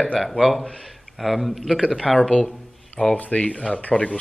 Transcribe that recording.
That? Well, look at the parable of the prodigal